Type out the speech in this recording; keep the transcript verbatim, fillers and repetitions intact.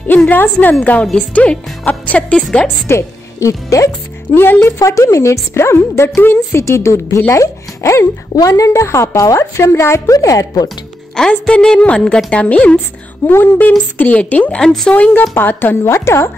In Rajnandgaon district of Chhattisgarh state. It takes nearly forty minutes from the twin city Durg Bhilai and one and a half hour from Raipur airport. As the name Mangatta means, moonbeams creating and showing a path on water.